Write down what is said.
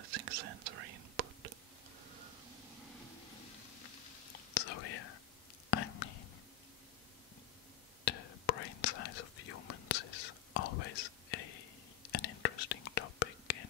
Sensory input. So here, I mean, the brain size of humans is always an interesting topic in